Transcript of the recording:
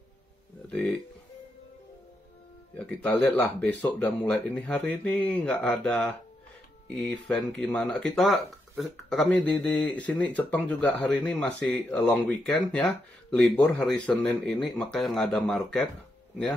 Jadi ya kita lihatlah besok udah mulai ini. Hari ini nggak ada event gimana. Kami di sini Jepang juga hari ini masih long weekend ya, libur hari Senin ini, makanya nggak ada market ya.